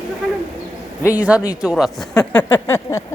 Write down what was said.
왜 이사를 이쪽으로 왔어?